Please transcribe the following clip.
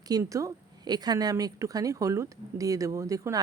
কিন্তু এখানে আমি একটুখানি হলুদ দিয়ে দেবো। দেখুন।